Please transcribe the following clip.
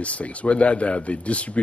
These things, whether they are the distribution.